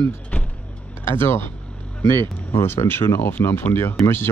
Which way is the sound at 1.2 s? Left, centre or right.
Left.